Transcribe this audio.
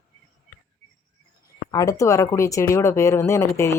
அடுத்து வரக்கூடிய செடியோட பேர் வந்து எனக்கு தெரியும்.